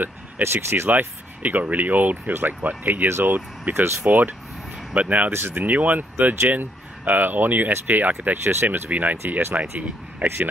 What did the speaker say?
S60's life. It got really old. It was like, what, 8 years old because Ford. But now this is the new one, third gen, all new SPA architecture, same as the V90, S90, XC90.